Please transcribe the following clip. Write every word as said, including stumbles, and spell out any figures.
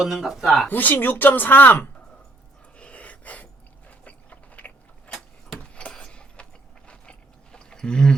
었는갑다. 구십육 점 삼. 음.